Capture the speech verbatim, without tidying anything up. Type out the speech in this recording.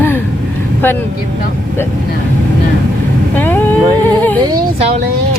เพิ่น เก็บเนาะน่ะน่ะ เอ้ย เด้เช้าแล้ว